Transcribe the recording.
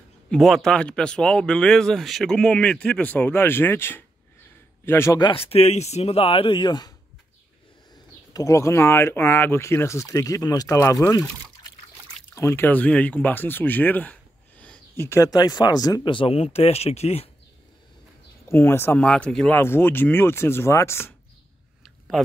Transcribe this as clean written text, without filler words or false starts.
Boa tarde, pessoal, beleza? Chegou o momento aí, pessoal, da gente já jogar as teias aí em cima da área aí, ó. Tô colocando uma água aqui nessas teias aqui pra nós estar lavando. Onde que elas vêm aí com bastante sujeira. E quer tá aí fazendo, pessoal, um teste aqui com essa máquina que lavou de 1800 watts. Pra